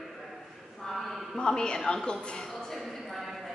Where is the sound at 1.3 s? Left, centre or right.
Centre.